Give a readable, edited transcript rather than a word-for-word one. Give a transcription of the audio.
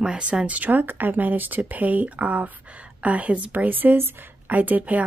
My son's truck. I've managed to pay off his braces. I did pay off.